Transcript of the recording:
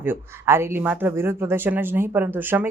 આ રેલી માત્ર વિરોધ પ્રદર્શન જ નહીં, પરંતુ શ્રમિક